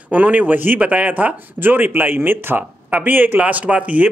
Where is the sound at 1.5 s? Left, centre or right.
Right.